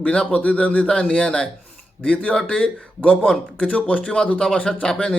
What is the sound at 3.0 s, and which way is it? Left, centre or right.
A man's voice, left.